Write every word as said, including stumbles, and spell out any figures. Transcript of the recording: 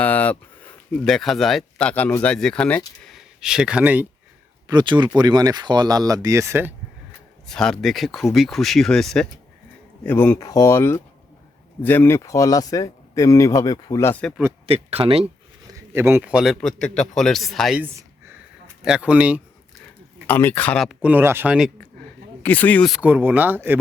দেখা যায়, তাকানো যায় যেখানে সেখানেই প্রচুর পরিমাণে ফল আল্লাহ দিয়েছে। স্যার দেখে খুবই খুশি হয়েছে এবং ফল যেমনি ফল আছে তেমনিভাবে ফুল আছে প্রত্যেকখানেই, এবং ফলের প্রত্যেকটা ফলের সাইজ। এখনই আমি খারাপ কোনো রাসায়নিক কিছু ইউজ করব না। এবং।